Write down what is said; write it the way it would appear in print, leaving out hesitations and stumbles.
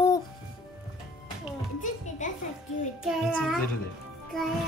映ってたさっき。映ってるで。